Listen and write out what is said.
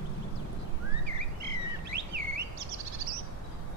(no speech)